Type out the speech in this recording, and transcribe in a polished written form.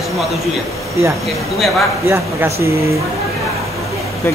Semua 7 ya? Iya. Oke, tunggu ya Pak. Iya, makasih. Oke.